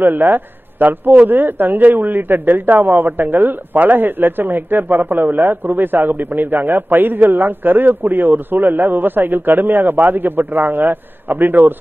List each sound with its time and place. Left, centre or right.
0.0 s a man's voice: right